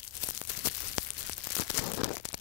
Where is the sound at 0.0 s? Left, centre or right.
Left.